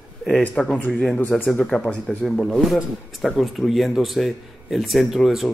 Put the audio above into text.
Está construyéndose el centro de capacitación en voladuras, está construyéndose el centro de